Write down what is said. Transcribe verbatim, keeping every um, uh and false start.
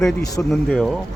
있었는데요.